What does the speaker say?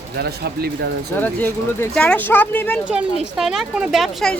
যারা সব লিবি তাদের যারা যেগুলো দেখছেন যারা সব নেবেন 40, তাই না? কোনো ব্যবসায়ী।